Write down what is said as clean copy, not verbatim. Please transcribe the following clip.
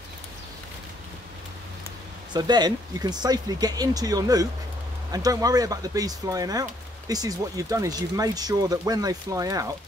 So then you can safely get into your nuc and don't worry about the bees flying out. This is what you've done, is you've made sure that when they fly out,